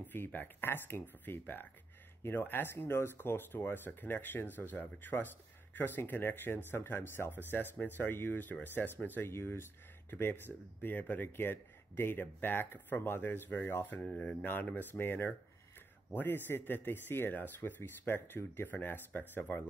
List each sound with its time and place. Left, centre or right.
0.0 s speech: left
10.8 s speech: left
14.0 s speech: centre
14.4 s speech: left